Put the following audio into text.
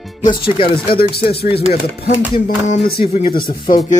Let's check out his other accessories. We have the pumpkin bomb. Let's see if we can get this to focus.